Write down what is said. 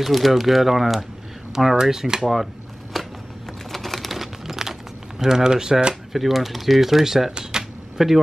These will go good on a racing quad. There's another set, 51, 52, three sets. 51,